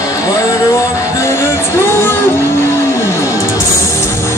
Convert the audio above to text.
All right, everyone, get it going!